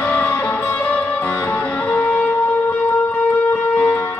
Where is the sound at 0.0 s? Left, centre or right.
Left.